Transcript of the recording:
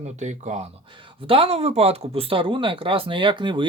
Кано. В даному випадку пуста руна якраз ніяк не.